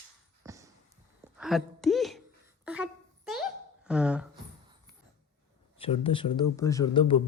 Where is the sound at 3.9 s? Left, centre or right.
Centre.